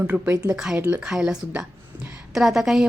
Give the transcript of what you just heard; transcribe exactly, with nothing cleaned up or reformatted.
रुपये इथलं खायला खायलासुद्धा. तर आता काय हे.